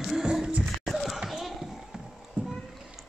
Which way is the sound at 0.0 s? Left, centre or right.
Centre.